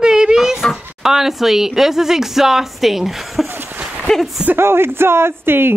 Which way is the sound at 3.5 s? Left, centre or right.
Right.